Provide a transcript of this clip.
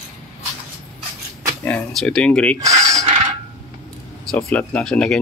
Yan. So ito yung Greeks. So flat lang siya na ganyan.